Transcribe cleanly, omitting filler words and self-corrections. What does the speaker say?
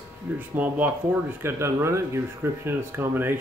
Your small block Ford just got done running. Give a description of this combination.